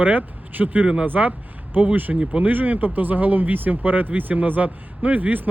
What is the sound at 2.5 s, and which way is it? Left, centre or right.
Speech, right.